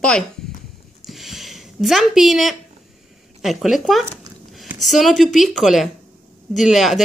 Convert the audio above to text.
Poi, zampine, eccole qua, sono più piccole delle